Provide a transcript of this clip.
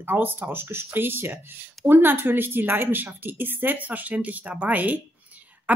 Austausch, Gespräche und natürlich die Leidenschaft, die ist selbstverständlich dabei.